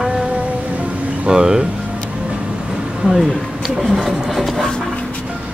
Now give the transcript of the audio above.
걸. 걸.